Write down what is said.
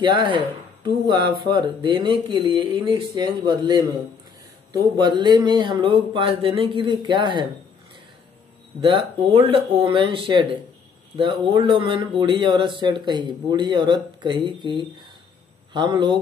क्या है? To offer देने के लिए, इन एक्सचेंज बदले में, तो बदले में हम लोग पास देने के लिए क्या है? The old woman said, the old woman बूढ़ी औरत, सेड कही, बूढ़ी औरत कही कि हम लोग।